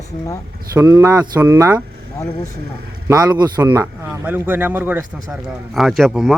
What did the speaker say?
0 00 40. 40. మళ్ళీ ఇంకో నెంబర్ కూడా ఇస్తాం సార్ కావాలంటే. చెప్పమ్మా.